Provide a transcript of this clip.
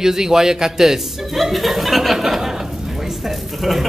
Using wire cutters. What is that?